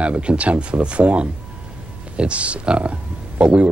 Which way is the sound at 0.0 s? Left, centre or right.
Right.